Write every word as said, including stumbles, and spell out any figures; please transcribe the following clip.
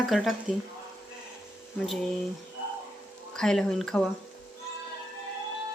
साखर टाकते, म्हणजे खायला होईन खवा.